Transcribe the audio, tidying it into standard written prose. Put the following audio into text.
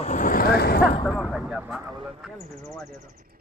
Sama kayak apa? Kem se zowa dia to.